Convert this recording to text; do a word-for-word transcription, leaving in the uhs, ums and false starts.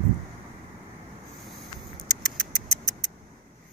(no speech)